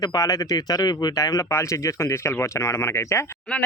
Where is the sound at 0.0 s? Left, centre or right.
Left.